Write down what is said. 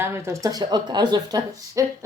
To się okaże w czasie.